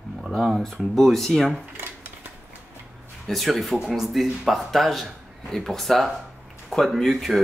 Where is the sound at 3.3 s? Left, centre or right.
Centre.